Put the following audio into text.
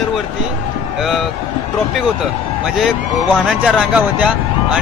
वरती ट्रॉफिक होतं, म्हणजे वाहनांच्या रांगा होत्या.